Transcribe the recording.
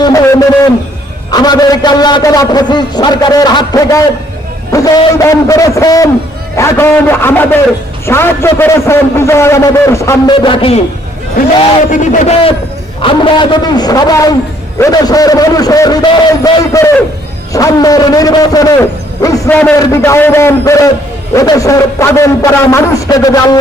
মুমিনিন, আমাদেরকে আল্লাহ তাআলা ফ্যাসিস্ট সরকারের হাত থেকে বিজয় দান করেছেন, এখন আমাদের সাহায্য করেছেন। বিজয় আমাদের সামনে বাকি। বিজয় তিনি দেবেন। আমরা যদি সবাই এদেশের মানুষের হৃদয় জয় করে সামনের নির্বাচনে ইসলামের দিকে আহ্বান করে এদেশের পাগল পাড়া মানুষকে যদি আল্লাহ।